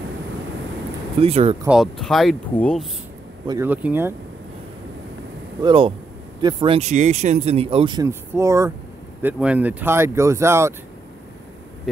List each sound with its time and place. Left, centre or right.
1.2 s speech: right
1.6 s speech: centre
3.4 s speech: centre
5.6 s speech: centre